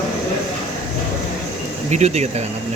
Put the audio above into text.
ভিডিওর দিকে তাকান আপনি।